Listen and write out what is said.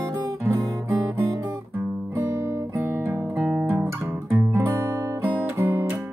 (no speech)